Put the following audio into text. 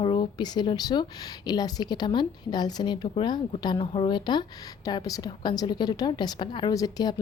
পিচি লৈছোঁ, ইলাচি কেইটামান, ডালচেনি টুকুৰা, গোটা নহৰু এটা, তাৰপিছতে শুকান জলকীয়া দুটা আৰু তেজপাত। আৰু যেতিয়া।